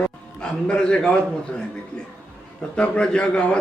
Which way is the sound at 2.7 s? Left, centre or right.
Centre.